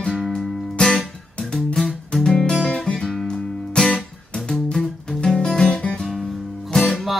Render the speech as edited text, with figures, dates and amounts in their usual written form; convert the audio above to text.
これま